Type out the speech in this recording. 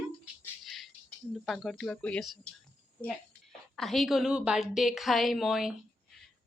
পাকঘৰত কিবা কৰি আছোঁ। আহি গ'লোঁ বাৰ্থডে খাই মই।